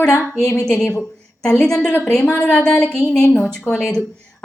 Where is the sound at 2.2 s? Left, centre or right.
Left.